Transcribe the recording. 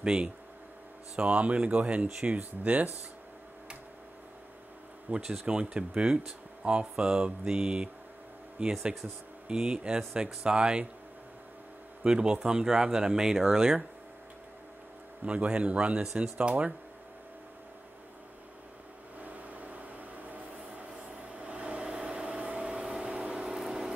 So I'm going to go ahead and choose this, which is going to boot off of the ESXi bootable thumb drive that I made earlier. I'm going to go ahead and run this installer.